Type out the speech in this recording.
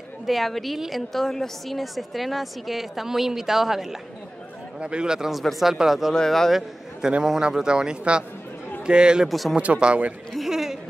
De abril en todos los cines se estrena, así que están muy invitados a verla. Una película transversal para todas las edades. Tenemos una protagonista que le puso mucho power.